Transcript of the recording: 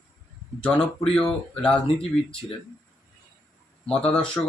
জনপ্রিয় রাজনীতিবিদ ছিলেন, মতাদর্শ।